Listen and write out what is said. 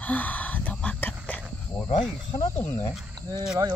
아, 너무 아깝다. 와, 라이 하나도 없네. 네, 라이.